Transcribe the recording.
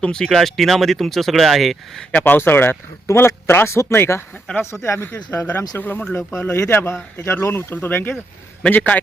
तुमचं इकडं आज टिनामध्ये तुमचं सगळं आहे. या पावसाळ्यात तुम्हाला त्रास होत नाही का? त्रास होते. आम्ही ते ग्रामसेवकला म्हटलं, पहिलं हे द्या बा, त्याच्यावर लोन उचलतो बँकेत. म्हणजे काय?